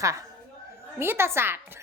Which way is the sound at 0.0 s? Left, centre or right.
Right.